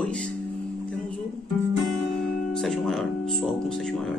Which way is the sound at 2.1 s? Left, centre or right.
Centre.